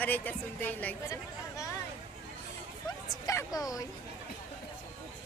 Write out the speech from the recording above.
আর এটা সুন্দরই লাগছে। ফুচকা কই?